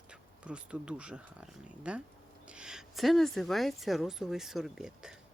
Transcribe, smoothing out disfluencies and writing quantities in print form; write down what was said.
Просто дуже гарний, да? Це називається розовий сорбет.